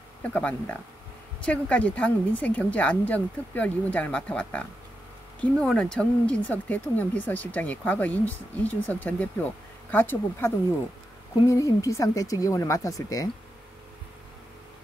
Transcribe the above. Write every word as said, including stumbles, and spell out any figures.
평가받는다. 최근까지 당 민생경제안정특별위원장을 맡아왔다. 김 의원은 정진석 대통령 비서실장이 과거 이준석 전 대표 가처분 파동 이후 국민의힘 비상대책위원을 맡았을 때.